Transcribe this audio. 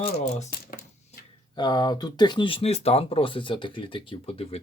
Гаразд. Тут технічний стан проситься тих літаків подивитися.